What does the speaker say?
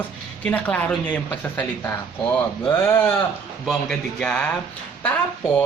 Kinaklaro niya yung pagsasalita ko. Bah, bongga diga. Tapos,